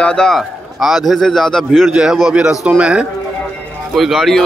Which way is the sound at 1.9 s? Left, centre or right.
Centre.